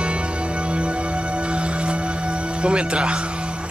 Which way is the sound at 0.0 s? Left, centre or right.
Right.